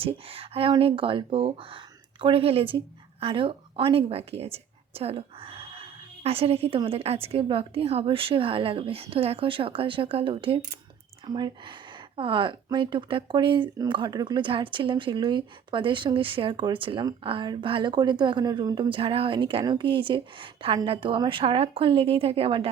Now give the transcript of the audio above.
আর অনেক গল্প করে ফেলেছি, আরও অনেক বাকি আছে। চলো, আশা রাখি তোমাদের আজকের ব্লগটি অবশ্যই ভালো লাগবে। তো দেখো, সকাল সকাল উঠে আমার মানে টুকটাক করে ঘরটরগুলো ঝাড়ছিলাম, সেগুলোই তোমাদের সঙ্গে শেয়ার করছিলাম। আর ভালো করে তো এখনও রুম টুম ঝাড়া হয়নি, কেন কি এই যে ঠান্ডা তো আমার সারাক্ষণ লেগেই থাকে। আবার।